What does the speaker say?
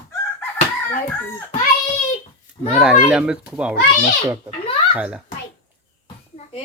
मला रायवली आंबेच खूप आवडतात, मस्त लागतात खायला.